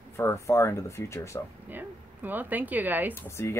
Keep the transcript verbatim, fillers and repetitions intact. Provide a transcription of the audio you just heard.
for far into the future. So Yeah. Well, thank you guys. We'll see you again.